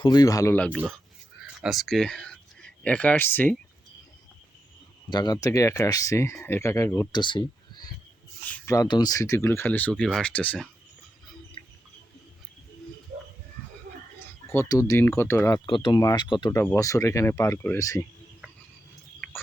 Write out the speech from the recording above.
খুবই ভালো লাগলো। আজকে একা আসছি, ঢাকা থেকে একা আসছি, একা একা ঘুরতেছি। পুরাতন স্মৃতিগুলো খালি চোখে ভাসতেছে। কত দিন, কত রাত, কত মাস, কতটা বছর এখানে পার করেছি।